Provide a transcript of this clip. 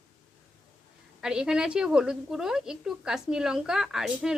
আর এখানে আছে হলুদ গুঁড়ো, একটু কাশ্মীর লঙ্কা, আর এখানে